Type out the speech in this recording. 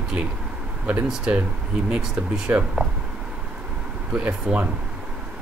But instead he makes the bishop to f1.